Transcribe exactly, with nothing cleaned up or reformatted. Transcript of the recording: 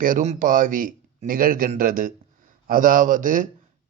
பெரும்பாவி நிகழ்கின்றது. அதாவது.